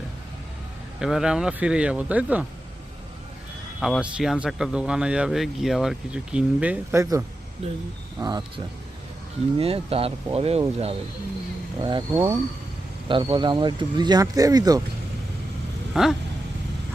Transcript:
এবারে আমরা ফিরে যাব, তাই তো? আবার শ্রিয়াংশ একটা দোকানে যাবে, গিয়ে আবার কিছু কিনবে, তাই তো? আচ্ছা, কিনে তারপরে ও যাবে। তো এখন তারপরে আমরা একটু ব্রিজে হাঁটতে যাবি তো? হ্যাঁ।